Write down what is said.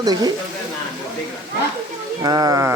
দেখি। হ্যাঁ।